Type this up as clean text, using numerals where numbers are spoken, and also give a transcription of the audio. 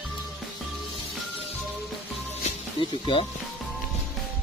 Ini juga.